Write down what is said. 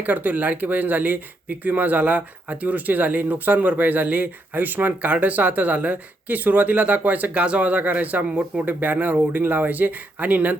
करतोय? लाडकी बहीण झाली, पीक विमा झाला, अतिवृष्टी झाली, नुकसान भरपाई झाली, आयुष्यमान कार्डचं आता झालं की सुरुवातीला दाखवायचं, गाजावाजा करायचा, मोठमोठे बॅनर होर्डिंग लावायचे आणि नंतर.